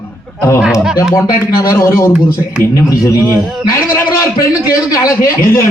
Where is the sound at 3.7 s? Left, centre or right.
Left.